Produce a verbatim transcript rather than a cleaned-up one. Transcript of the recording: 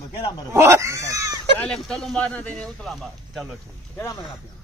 केड़ा मरो? पहले तलू मारना ते उतला मार। चलो ठीक। केड़ा मारना पिया?